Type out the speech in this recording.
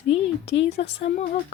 Світі і за самого.